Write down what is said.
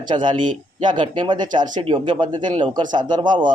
चर्चा झाली. या घटनेमध्ये चार्जशीट योग्य पद्धतीने लवकर सादर व्हावं.